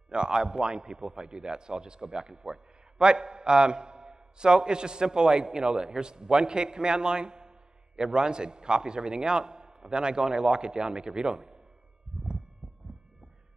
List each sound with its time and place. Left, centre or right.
0.1 s a man's voice: right